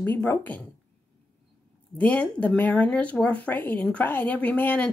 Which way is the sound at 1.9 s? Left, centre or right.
Centre.